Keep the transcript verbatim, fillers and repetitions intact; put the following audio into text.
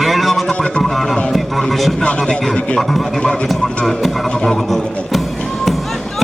ഏഴാമത്തെ പ്ലട്ടൂണാണ് ഇപ്പോൾ വിശിഷ്ടാതിഥിക്ക് അഭിവാദ്യം അർപ്പിച്ചുകൊണ്ട് കടന്നു പോകുന്നത്.